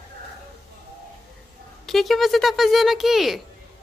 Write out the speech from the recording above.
O que que você tá fazendo aqui?